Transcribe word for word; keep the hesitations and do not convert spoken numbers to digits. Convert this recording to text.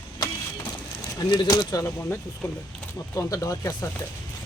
అన్ని డిజైన్లు చాలా బాగున్నాయి, చూసుకోండి. మొత్తం అంతా డార్క్ ఎస్ఆర్టే.